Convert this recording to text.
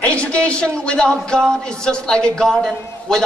Education without God is just like a garden without